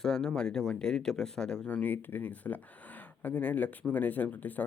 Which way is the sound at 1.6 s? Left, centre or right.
Left.